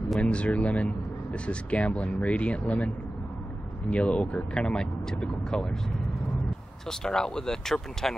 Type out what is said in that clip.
Winsor Lemon. This is Gamblin Radiant Lemon and Yellow Ochre, kind of my typical colors. So I'll start out with a turpentine